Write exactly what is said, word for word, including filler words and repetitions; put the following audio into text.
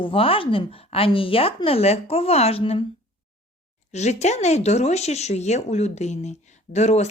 Уважним, а ніяк не легковажним. Життя найдорожче, що є у людини. Дорослі.